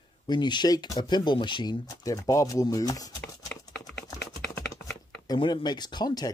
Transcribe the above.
When you shake a pinball machine, that bob will move. And when it makes contact